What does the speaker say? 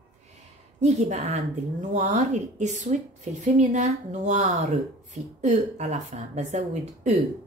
نيجي بقى عند ال noir الأسود، في ال féminin noire، في e à la fin، بزود e.